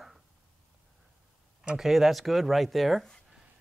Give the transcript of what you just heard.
Okay, that's good right there.